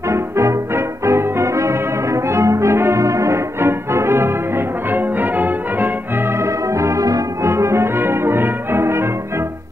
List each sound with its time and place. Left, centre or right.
0.1 s music: right
2.2 s brass instrument: right
6.4 s music: right
7.5 s brass instrument: right